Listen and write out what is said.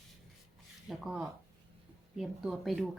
แล้วก็ เตรียมตัวไปดู